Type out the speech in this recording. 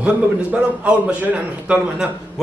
مهمة بالنسبة لهم أو المشاريع اللي هنحطها لهم إحنا.